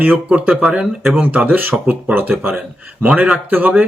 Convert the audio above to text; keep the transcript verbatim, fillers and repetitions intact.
নিয়োগ করতে পারেন এবং তাদের শপথ পড়াতে পারেন। মনে রাখতে হবে।